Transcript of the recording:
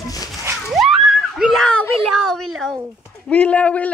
Willow, Willow, Willow. Willow, Willow.